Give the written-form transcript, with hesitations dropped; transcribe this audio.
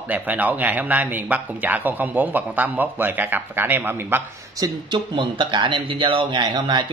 Đẹp phải nổ. Ngày hôm nay miền Bắc cũng trả con 04 và con 81 về cả cặp cả anh em ở miền Bắc. Xin chúc mừng tất cả anh em trên Zalo ngày hôm nay.